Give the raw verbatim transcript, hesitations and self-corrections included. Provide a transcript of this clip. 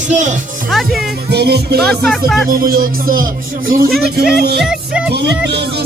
Hadi. Pamuk Prenses Bak, bak, bak. takımı mı yoksa sunucu takımı mı? Pamuk Prenses.